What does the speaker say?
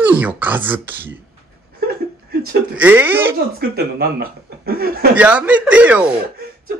何よ、和樹。ちょっと表情作ってんのなんなん？やめてよ。ちょっ